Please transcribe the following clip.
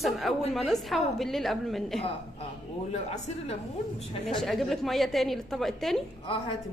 أول ما نصحى وبالليل قبل ما ننام. وعصير الليمون مش هيخلي. ماشي، أجيب لك مية تاني للطبق التاني. آه هاتي.